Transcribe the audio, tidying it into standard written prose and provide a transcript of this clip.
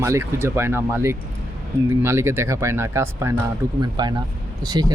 মালিক খুঁজে পায় না, মালিকের দেখা পায় না, কাজ পায় না, ডকুমেন্ট পায় না। তো সেই।